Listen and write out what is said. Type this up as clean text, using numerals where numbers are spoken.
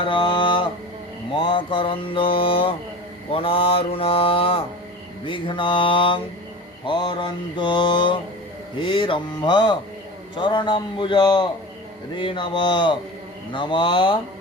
মকরন্দ কনারুণা বিঘ্নাং হরন্ত হেরম্ভ চরণাম্বুজ রেণব নম।